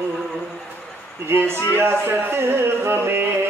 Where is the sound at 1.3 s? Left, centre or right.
Right.